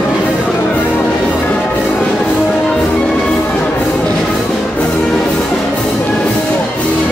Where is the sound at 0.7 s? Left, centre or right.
Left.